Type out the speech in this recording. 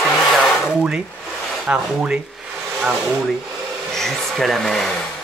S'est mise à rouler, à rouler, à rouler jusqu'à la mer.